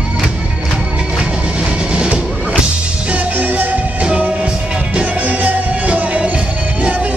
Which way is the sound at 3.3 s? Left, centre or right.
Right.